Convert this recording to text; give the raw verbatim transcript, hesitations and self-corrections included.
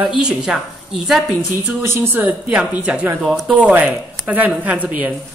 呃，一选项，乙在丙期注入新式的量比甲计算多。对，大家你们看这边。